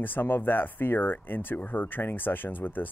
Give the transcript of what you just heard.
Some of that fear into her training sessions with this.